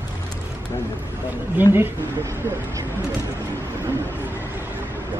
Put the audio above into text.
İndir.